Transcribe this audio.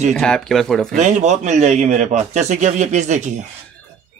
है आपके पास photo frame? Range बहुत मिल जाएगी मेरे पास। जैसे कि अब ये पीस देखिए।